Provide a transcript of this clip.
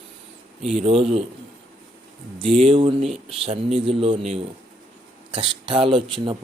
ఈరోజు దేవుని సన్నిధిలో నీవు కష్టాలు వచ్చినప్పుడు.